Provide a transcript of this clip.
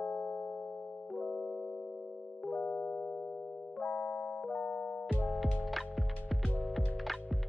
(no speech)